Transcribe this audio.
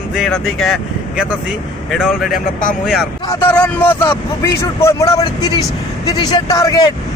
যে এটা দিকে গেতাছি, এটা অলরেডি আমরা পামুই। আর সাধারণ মজা, 20 উঠবো মোটামুটি 30-এর টার্গেট।